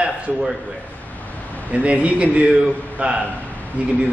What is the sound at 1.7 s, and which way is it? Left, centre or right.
Speech, right.